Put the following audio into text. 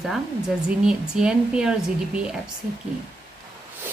যাম যে GNP আৰু GDP FC কি।